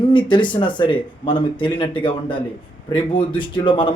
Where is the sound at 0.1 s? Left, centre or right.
Centre.